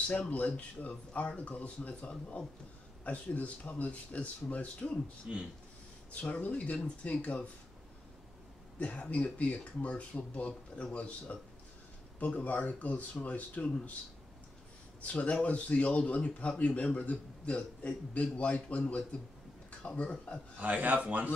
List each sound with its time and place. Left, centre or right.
0.3 s speech: left
5.3 s speech: right
6.4 s speech: left
8.7 s speech: left
15.0 s speech: left
20.5 s a man's voice: right